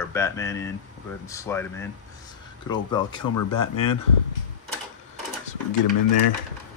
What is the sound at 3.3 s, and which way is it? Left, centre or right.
Speech, left.